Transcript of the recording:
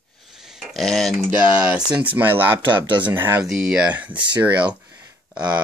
And since my laptop doesn't have the serial,